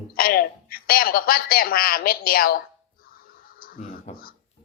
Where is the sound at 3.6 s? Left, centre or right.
Left.